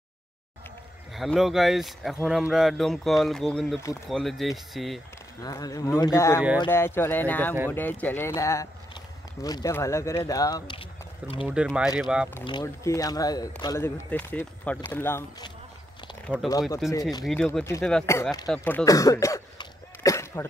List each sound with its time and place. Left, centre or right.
1.1 s speech: centre
5.4 s speech: centre
11.4 s speech: centre
12.4 s speech: centre
16.3 s speech: centre